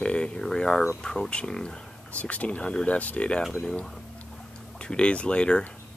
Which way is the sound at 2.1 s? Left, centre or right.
Left.